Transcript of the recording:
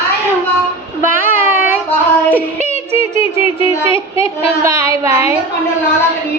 Bye. Bye. Bye bye.